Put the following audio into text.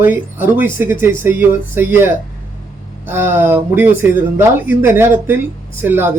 அறுவை சிகிச்சை செய்ய முடிவு செய்திருந்தால் இந்த நேரத்தில் செல்லாது.